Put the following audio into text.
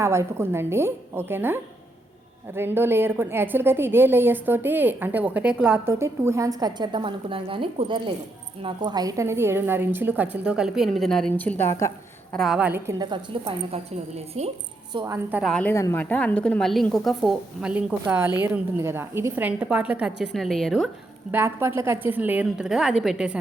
నా వైపుకు ఉందండి, ఓకేనా. రెండో లేయర్ కూడా యాక్చువల్గా అయితే ఇదే లేయర్స్ తోటి, అంటే ఒకటే క్లాత్ తోటి 2 హ్యాండ్స్ కట్ చేద్దాం అనుకున్నాను, కానీ కుదరలేదు. నాకు హైట్ అనేది 7.5 ఇంచులు, ఖర్చులతో కలిపి 8.5 ఇంచులు దాకా రావాలి, కింద ఖర్చులు పైన ఖర్చులు వదిలేసి. సో అంత రాలేదనమాట. అందుకని మళ్ళీ ఇంకొక లేయర్ ఉంటుంది కదా, ఇది ఫ్రంట్ పార్ట్లో కట్ చేసిన లేయరు, బ్యాక్ పార్ట్లో కట్ చేసిన లేయర్ ఉంటుంది కదా, అది పెట్టేశాను.